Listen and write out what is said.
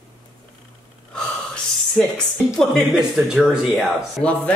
6. You missed the Jersey house. Love that.